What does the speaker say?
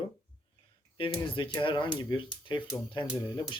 Evinizdeki herhangi bir teflon tencereyle bu